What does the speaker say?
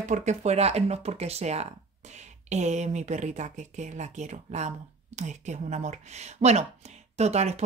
Porque fuera, no es porque sea mi perrita, que es que la quiero, la amo, es que es un amor. Bueno, total, es